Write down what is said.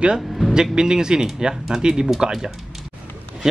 Ke jack binding sini ya, nanti dibuka aja.